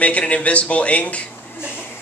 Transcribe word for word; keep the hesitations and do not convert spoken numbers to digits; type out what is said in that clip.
Making an invisible ink.